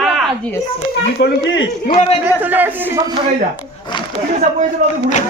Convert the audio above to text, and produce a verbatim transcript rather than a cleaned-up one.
কাজই আছে। আমি করলু কি? চলে এসেছি। সব।